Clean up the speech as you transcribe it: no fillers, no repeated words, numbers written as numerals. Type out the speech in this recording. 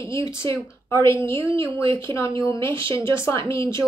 You two are in union working on your mission, just like me and